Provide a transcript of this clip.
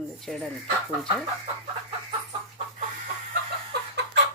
చేయడానికి పూజ.